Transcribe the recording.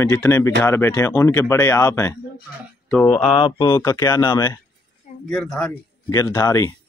जितने भी घर बैठे हैं उनके बड़े आप हैं। तो आपका क्या नाम है? गिरधारी। गिरधारी।